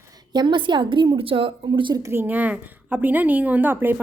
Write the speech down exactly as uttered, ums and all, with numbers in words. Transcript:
MSc agri முடிச்ச முடிச்சிருக்கிறீங்க அப்படின்னா நீங்கள் வந்து அப்ளை.